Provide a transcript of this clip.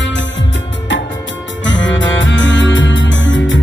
(no speech)